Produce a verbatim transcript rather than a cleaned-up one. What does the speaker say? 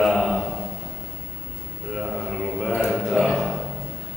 La, la Roberta.